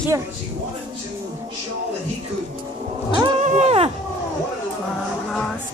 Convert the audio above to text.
Here. Ah.